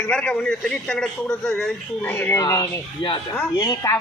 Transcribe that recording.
बरं का म्हणजे त्यांनी तंगडं तोडत सोडून. नाही, नाही, नाही, नाही. या आता. हे काम.